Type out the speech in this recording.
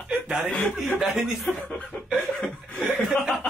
誰にっすか？